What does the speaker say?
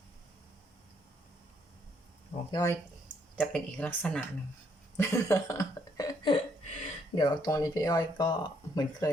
ของพี่อ้อย จะเป็นอีกลักษณะหนึ่ง เดี๋ยวตรงนี้พี่อ้อยก็เหมือนเคย